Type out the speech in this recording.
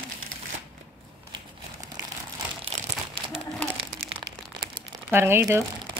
பாருங்கள், இது.